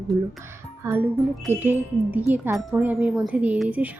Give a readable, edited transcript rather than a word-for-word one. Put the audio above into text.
আলুগুলো কেটে দিয়ে তারপরে আমি এর মধ্যে দিয়ে দিয়েছি।